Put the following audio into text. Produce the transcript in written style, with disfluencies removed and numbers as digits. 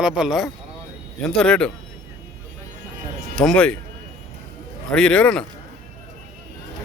పల్లా ఎంత రేటు? 90 అడిగిరు ఎవరన్నా?